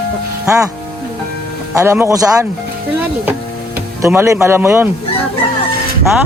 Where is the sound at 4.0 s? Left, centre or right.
Centre.